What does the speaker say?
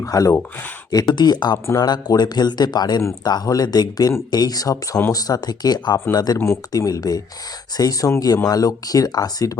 ভালো। এটা যদি আপনারা করে ফেলতে পারেন তাহলে দেখবেন এই সব সমস্যা থেকে আপনাদের মুক্তি মিলবে। সেই সঙ্গে মা লক্ষ্মীর আশীর্বাদ।